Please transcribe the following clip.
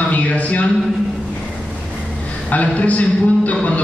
Migración. A las 3 en punto, cuando